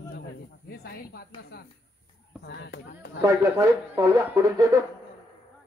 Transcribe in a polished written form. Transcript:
साईडला साहेब, पाहूया पुढील चेंडू.